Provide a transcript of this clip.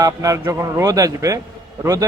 আপনার যখন রোদ আসবে, রোদের।